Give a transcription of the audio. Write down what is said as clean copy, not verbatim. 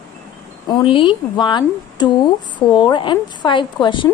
Only 1, 2, 4 and 5 question.